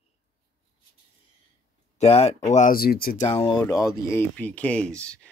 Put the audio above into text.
That allows you to download all the APKs.